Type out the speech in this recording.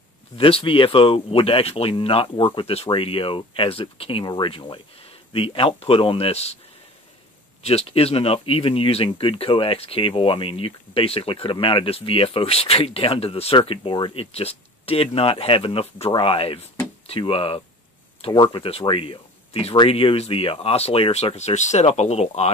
This VFO would actually not work with this radio as it came originally. The output on this just isn't enough, even using good coax cable. I mean, you basically could have mounted this VFO straight down to the circuit board. It just did not have enough drive to work with this radio. These radios, the oscillator circuits, they're set up a little odd.